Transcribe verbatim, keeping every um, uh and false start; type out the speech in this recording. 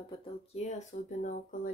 На потолке, особенно около.